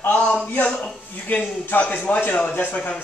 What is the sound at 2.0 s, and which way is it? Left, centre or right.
Speech, left.